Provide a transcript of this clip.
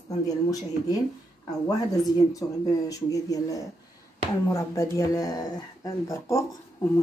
ديال المشاهدين. ها هو هذا زينته غير بشوية ديال المربى ديال البرقوق.